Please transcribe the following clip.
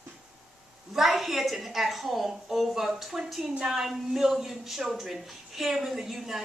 Right here at home, over 29 million children here in the United